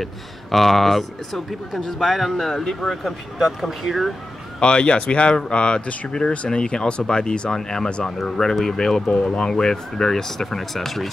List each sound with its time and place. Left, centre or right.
0.0 s speech: centre
4.6 s speech: left; by 11.1 s centre